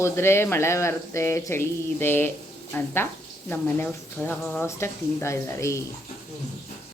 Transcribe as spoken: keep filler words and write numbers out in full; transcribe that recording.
ಹೋದರೆ ಮಳೆ ಬರುತ್ತೆ, ಚಳಿ ಇದೆ ಅಂತ ನಮ್ಮ ಮನೆಯವ್ರು ಫಾಸ್ಟಾಗಿ ತಿಂತಾ ಇದ್ದಾರೆ.